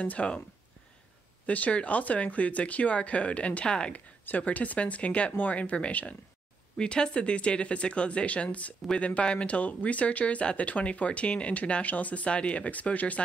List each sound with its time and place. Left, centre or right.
0.0 s speech: left
1.4 s speech: left